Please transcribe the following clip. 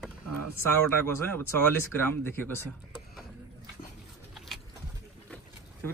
चारवटाको चाहिँ अब 44 ग्राम देखिएको छ।